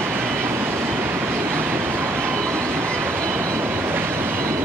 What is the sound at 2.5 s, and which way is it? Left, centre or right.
Train, right.